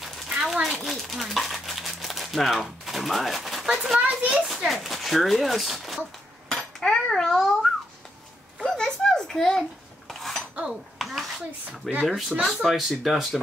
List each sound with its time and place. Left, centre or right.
0.0 s a sound: centre
4.1 s a child's voice: right
4.6 s speech: centre
6.5 s dishes: centre
10.7 s a sound: centre
12.1 s speech: centre